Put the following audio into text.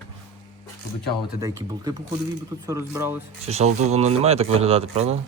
Подотягувати деякі болти по ходовій, бо тут все розбиралося. Чи ж, але тут воно не має так виглядати, правда?